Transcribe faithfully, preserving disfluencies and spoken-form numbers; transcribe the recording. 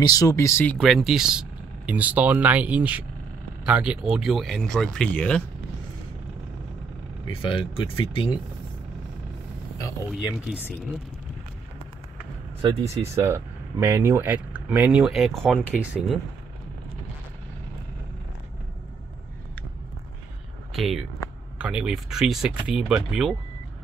Mitsubishi Grandis install nine inch Target Audio Android player with a good fitting uh, O E M casing. So this is a manual manual aircon casing. Okay, connect with three sixty bird view.